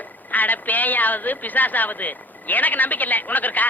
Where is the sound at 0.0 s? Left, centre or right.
Left.